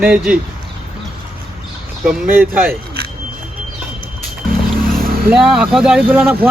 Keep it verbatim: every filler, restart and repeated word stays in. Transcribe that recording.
જી ગમે એ થાય. એટલે આખો દાડી પેલાના ફોન.